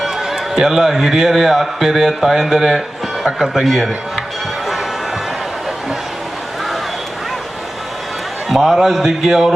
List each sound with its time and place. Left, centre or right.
0.0 s a man's voice: centre
8.4 s a man's voice: centre